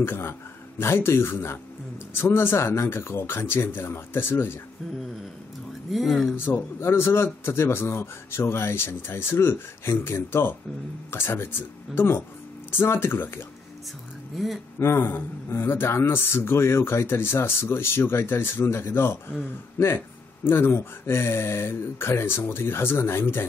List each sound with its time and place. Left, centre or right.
0.0 s a man's voice: left
5.9 s speech: centre
6.3 s a man's voice: left
14.8 s a man's voice: left